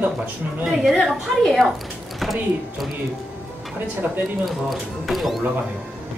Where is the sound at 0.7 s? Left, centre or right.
Centre.